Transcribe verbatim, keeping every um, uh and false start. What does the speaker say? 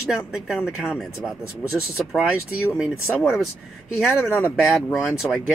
Down, think down in the comments about this. Was this a surprise to you? I mean, it's somewhat of a, he had been on a bad run, so I get.